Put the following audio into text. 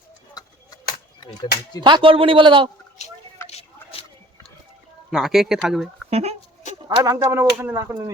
এটা দিচ্ছি। থাক, করবো নি বলে দাও। না, কে কে থাকবে? আর ভাঙতে হবে না, ওখানে না করলে।